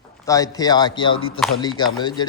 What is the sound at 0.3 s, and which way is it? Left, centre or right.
A man's voice, centre.